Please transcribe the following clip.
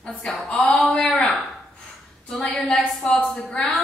Let's go all the way around. Don't let your legs fall to the ground.